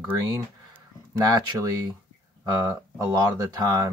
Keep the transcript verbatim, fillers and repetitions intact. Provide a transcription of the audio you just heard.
Green. Naturally, uh, a lot of the time.